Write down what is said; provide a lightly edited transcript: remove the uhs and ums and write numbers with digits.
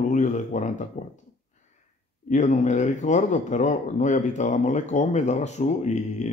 Luglio del 44. Io non me le ricordo, però noi abitavamo le Combe, da lassù i